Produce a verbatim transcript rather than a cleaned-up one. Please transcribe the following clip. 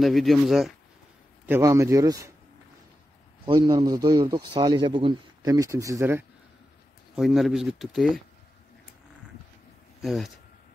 Videomuza devam ediyoruz. Oyunlarımızı doyurduk. Salih'le bugün demiştim sizlere. Oyunları biz güttük diye. Evet.